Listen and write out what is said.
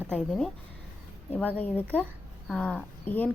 ಇದ್ದೀನಿ. ಇವಾಗ ಇದಕ್ಕೆ ಏನು.